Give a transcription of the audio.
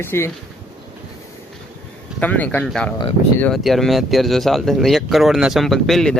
પછી તમને કંટાળો આવે. પછી જો અત્યારે મેં અત્યારે જો ચાલતા 1 કરોડના સંપલ પહેરી લીધા.